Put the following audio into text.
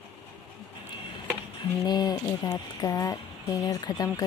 हमने रात का डिनर ख़त्म कर।